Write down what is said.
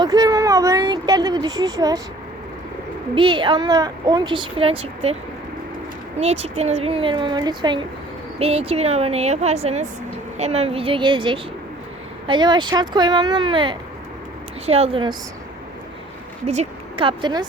Bakıyorum ama aboneliklerde bir düşüş var. Bir anda 10 kişi falan çıktı. Niye çıktığınız bilmiyorum ama lütfen beni 2000 abone yaparsanız hemen video gelecek. Acaba şart koymamdan mı şey aldınız? Gıcık kaptınız?